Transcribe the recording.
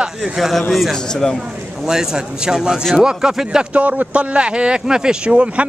هلا بيك، السلام. الله يسعدك ان شاء الله زيارة. وقف الدكتور وطلع هيك ما فيش. ومحمد.